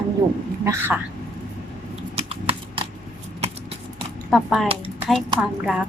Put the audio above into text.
อยู่นะคะ ต่อไปไพ่ความรัก